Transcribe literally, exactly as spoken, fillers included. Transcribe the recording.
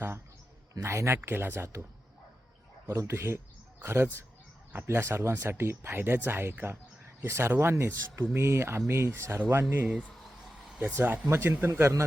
नायनाट केला जातो. परंतु हे खरंच आपल्या सर्वांसाठी फायद्याचं आहे का? हे सर्वांनीच, तुम्ही, आम्ही सर्वांनीच याचं आत्मचिंतन करणं.